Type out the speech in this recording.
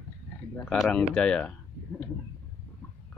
Karangjaya.